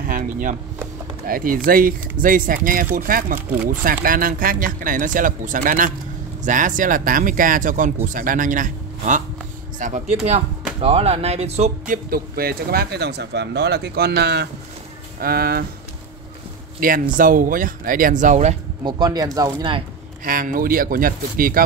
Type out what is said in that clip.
Hàng bị nhầm. Đấy thì dây sạc nhanh iPhone khác mà củ sạc đa năng khác nhá. Cái này nó sẽ là củ sạc đa năng. Giá sẽ là 80k cho con củ sạc đa năng như này. Đó. Sản phẩm tiếp theo đó là nay bên shop tiếp tục về cho các bác cái dòng sản phẩm đó là cái con đèn dầu các bác nhá. Đấy, đèn dầu đây, một con đèn dầu như này, hàng nội địa của Nhật cực kỳ cao.